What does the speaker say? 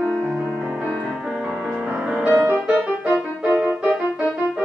(no speech)